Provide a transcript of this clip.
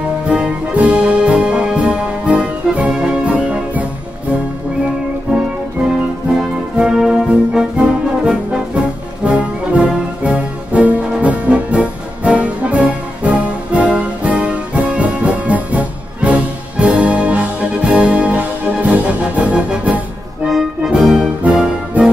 (no speech)